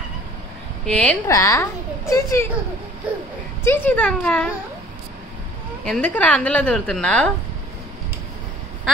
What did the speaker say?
ఏంట్రా చీచి చీచి దొంగ, ఎందుకురా అందులో దూరుతున్నావు?